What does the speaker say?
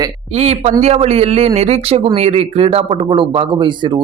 ಈ ಪಂದ್ಯಾವಳಿಯಲ್ಲಿ ನಿರೀಕ್ಷೆಗೂ ಮೀರಿ ಕ್ರೀಡಾಪಟುಗಳು ಭಾಗವಹಿಸಿರುವುದು.